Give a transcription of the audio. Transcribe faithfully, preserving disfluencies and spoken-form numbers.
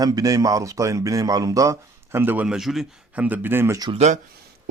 Hem bine-i marufta yani bine-i malumda hem de vel meçhuli hem de bine-i meçhulde.